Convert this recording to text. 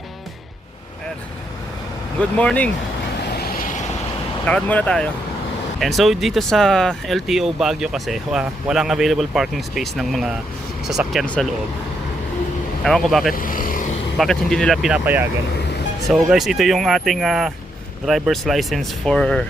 Ayan. Good morning. Lakad muna tayo. And so dito sa LTO Baguio kasi walang available parking space ng mga sasakyan sa loob. Ewan ko bakit hindi nila pinapayagan. So guys, ito yung ating driver's license for